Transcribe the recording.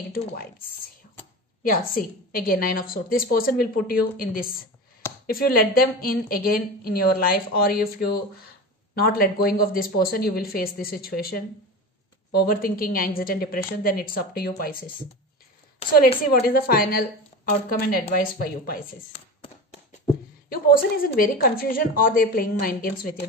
Negative vibes. Yeah, see, again, Nine of Swords. This person will put you in this. If you let them in again in your life, or if you not let going of this person, you will face this situation. Overthinking, anxiety and depression, then it's up to you, Pisces. So let's see what is the final outcome and advice for you, Pisces. Your person is in very confusion, or they're playing mind games with you.